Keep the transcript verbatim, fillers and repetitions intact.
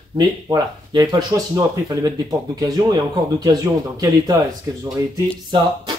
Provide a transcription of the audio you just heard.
Mais voilà, il n'y avait pas le choix, sinon après il fallait mettre des portes d'occasion, et encore d'occasion, dans quel état est-ce qu'elles auraient été, ça,